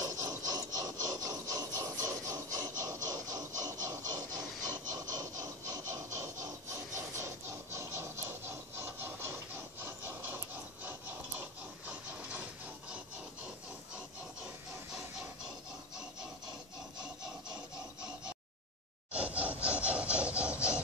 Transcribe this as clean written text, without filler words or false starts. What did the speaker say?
(no speech)